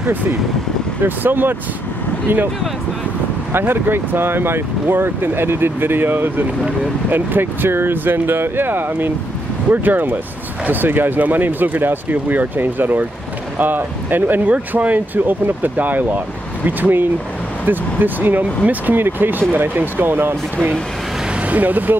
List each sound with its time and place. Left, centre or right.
1.0 s speech: right
3.5 s speech: right
14.5 s speech: right
21.5 s speech: right